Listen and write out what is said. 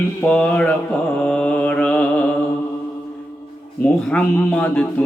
পড়া পড়া। মুহাম্মদ।